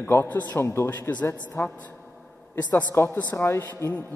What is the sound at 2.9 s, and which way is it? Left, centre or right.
Speech, left.